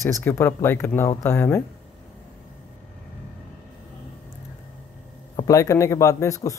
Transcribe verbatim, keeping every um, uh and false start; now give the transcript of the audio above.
इसके ऊपर अप्लाई करना होता है हमें। अप्लाई करने के बाद में इसको।